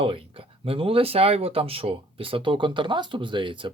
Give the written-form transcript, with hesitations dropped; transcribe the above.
Минуле сяйво там що? Після того контрнаступ, здається,